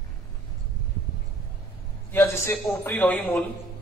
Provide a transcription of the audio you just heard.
या जिसे ऊपरी रोई मूल।